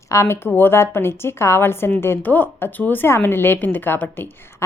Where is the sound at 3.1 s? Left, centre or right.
Left.